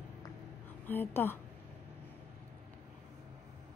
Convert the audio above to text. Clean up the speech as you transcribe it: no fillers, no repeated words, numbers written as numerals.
甘えた。